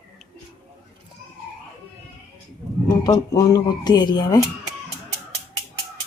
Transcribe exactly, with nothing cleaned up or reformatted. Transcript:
അപ്പം ഒന്ന് കൊത്തി അരിയാവേ.